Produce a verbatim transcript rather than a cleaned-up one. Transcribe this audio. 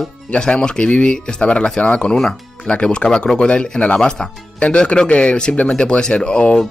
Ya sabemos que Vivi estaba relacionada con una, la que buscaba Crocodile en Alabasta. Entonces creo que simplemente puede ser o